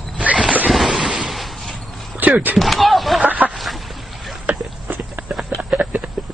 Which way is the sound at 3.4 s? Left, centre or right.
Right.